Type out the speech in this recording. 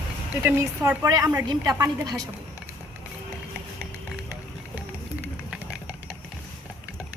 তো এটা মিক্স হওয়ার পরে আমরা ডিমটা পানিতে ভাসাবো।